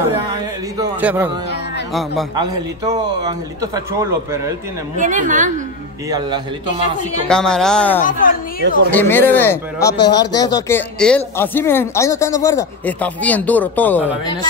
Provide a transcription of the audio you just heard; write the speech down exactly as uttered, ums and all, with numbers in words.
Angelito, Sí, bro. Ah, va. Angelito, Angelito está cholo, pero él tiene músculo. Tiene más. Y al Angelito más así como... Camarada. Y mire, ve, a pesar de eso que él, así me, ahí no está dando fuerza, está bien duro todo.